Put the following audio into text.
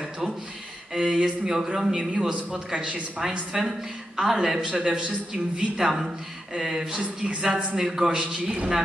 Jest mi ogromnie miło spotkać się z Państwem, ale przede wszystkim witam wszystkich zacnych gości na